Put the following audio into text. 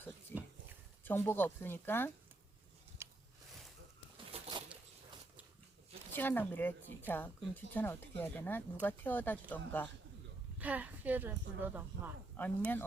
없었지. 정보가 없으니까 시간 낭비를 했지. 자, 그럼 주차는 어떻게 해야 되나? 누가 태워다 주던가. 택시를 부르던가. 아니면.